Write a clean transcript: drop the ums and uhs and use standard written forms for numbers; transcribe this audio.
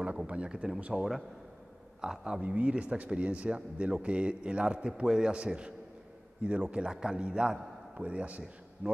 La compañía que tenemos ahora, a vivir esta experiencia de lo que el arte puede hacer y de lo que la calidad puede hacer. No.